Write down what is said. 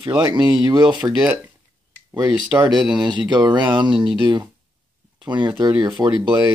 If you're like me, you will forget where you started, and as you go around and you do 20 or 30 or 40 blades,